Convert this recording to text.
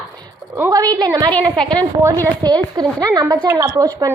உங்கள் வீட்டில் இந்த மாதிரியான second hand four wheeler சேல்ஸ்க்கு இருந்துச்சுன்னா நம்ம சேனல் அப்ரோச் பண்ணுங்க.